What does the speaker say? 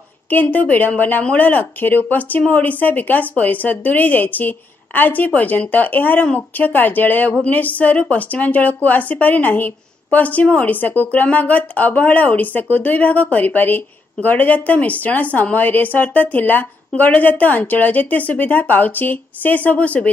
କିନ୍ତୁ ବିଡ଼ମ୍ବନା, ମୂଳ ଲକ୍ଷ୍ୟରୁ ପଶ୍ଚିମ ଓଡ଼ିଶା ବିକାଶ ପରିଷଦ ଦୂରେଇ ଯାଇଛି। ଆଜି ପର୍ଯ୍ୟନ୍ତ ଏହାର ମୁଖ୍ୟ କାର୍ଯ୍ୟାଳୟ ଭୁବନେଶ୍ୱରରୁ ପଶ୍ଚିମାଞ୍ଚଳକୁ ଆସିପାରି ନାହିଁ। ପଶ୍ଚିମ ଓଡ଼ିଶାକୁ କ୍ରମାଗତ ଅବହେଳା ଓଡ଼ିଶାକୁ ଦୁଇ ଭାଗ କରିପାରେ। ଗଡ଼ଜାତ ମିଶ୍ରଣ ସମୟରେ ସର୍ତ୍ତ ଥିଲା, ଗଡ଼ଜାତ ଅଞ୍ଚଳ ଯେତେ ସୁବିଧା ପାଉଛି, ସେ ସବୁ ସୁବିଧା।